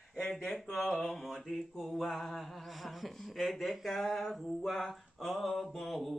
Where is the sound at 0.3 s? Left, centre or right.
Centre.